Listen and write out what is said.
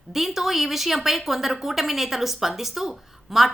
దీంతో ఈ విషయంపై కొందరు కూటమి నేతలు స్పందిస్తూ మా